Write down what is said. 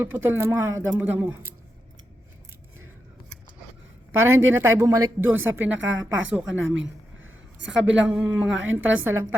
Putol na mga damo-damo. Para hindi na tayo bumalik doon sa pinakapasukan namin. Sa kabilang mga entrance na lang tayo.